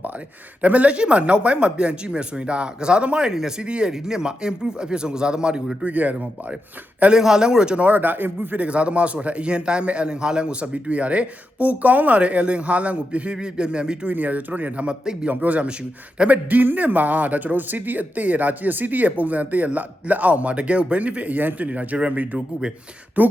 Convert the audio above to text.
ပါတယ်။ဒါပေမဲ့လက်ရှိမှာနောက်ပိုင်းမှာပြန်ကြည့်မယ်ဆိုရင်ဒါကစားသမားတွေအနေနဲ့ City ရဲ့ဒီနှစ်မှာ improve အဖြစ်ဆုံးကစားသမားတွေကိုတွေ့ခဲ့ရတယ်မှာပါတယ်။ Erling Haaland ကိုတော့ကျွန်တော်ကတော့ဒါ improve ဖြစ်တဲ့ကစားသမားဆိုတာအရင်တိုင်းပဲ Erling Haaland ကိုဆက်ပြီးတွေ့ရတယ်။ပိုကောင်းလာတဲ့ Erling Haaland ကိုပြဖြည်းဖြည်းပြန်ပြန်ပြီးတွေ့နေရတယ်ကျွန်တော်အနေနဲ့ဒါမှသိပ်ပြီးအောင်ပြောစရာမရှိဘူး။ဒါပေမဲ့ဒီနှစ်မှာဒါကျွန်တော်တို့ City အသစ်ရဲ့ဒါ City ရဲ့ပုံစံအသစ်ရဲ့လက်အောက်မှာတကယ်ကို benefit အရမ်းဖြစ်နေတာ Jeremy Doku ပဲ။ Doku။